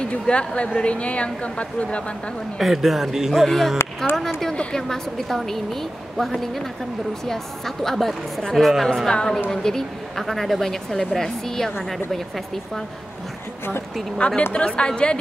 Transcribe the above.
Juga library-nya yang ke-48 tahun ya. Edan, diingat. Oh iya, kalau nanti untuk yang masuk di tahun ini, Wageningen akan berusia satu abad, 100 tahun Wageningen. Jadi akan ada banyak selebrasi, akan ada banyak festival, party-party di mana-mana. Update terus aja.